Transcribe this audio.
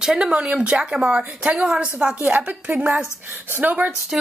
Chendemonium, Jack MR, Tango Hana Safaki, Epic Pig Mask, Snowbirds 2,